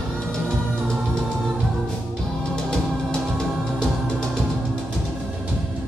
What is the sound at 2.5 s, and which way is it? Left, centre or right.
Music, centre.